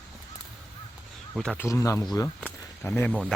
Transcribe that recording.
여기 다 두릅나무고요. 그다음에 뭐.